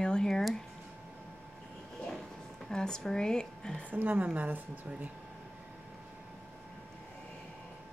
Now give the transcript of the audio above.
Here. Aspirate. It's a numbing medicine, sweetie.